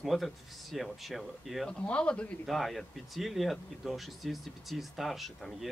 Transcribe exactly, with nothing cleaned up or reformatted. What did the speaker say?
Смотрят все вообще. И, От мала до велика. Да, и от пяти лет и до шестидесяти пяти и старше. Там есть.